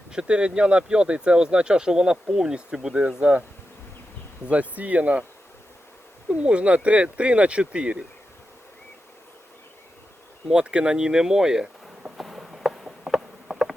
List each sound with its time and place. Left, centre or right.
0.1 s speech: centre
4.7 s speech: right
6.2 s speech: centre
10.5 s speech: centre
12.2 s insect: centre